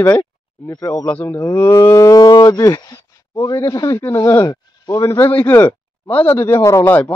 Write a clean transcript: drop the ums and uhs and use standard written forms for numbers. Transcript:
फैबाय। बेनिफ्राय अब्लासो बुंदों, बे बबेनिफ्राय फैखो नोङो, बबेनिफ्राय फैखो, मा जादों बे हरावलाय?